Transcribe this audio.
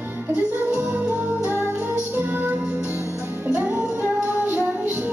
Gdy zapłonął nagle świat, bezdrożami.